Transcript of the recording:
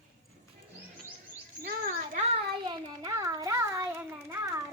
Narayana Narayana.